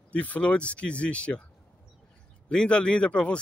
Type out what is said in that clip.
De flores que existe, ó. Linda, linda para você.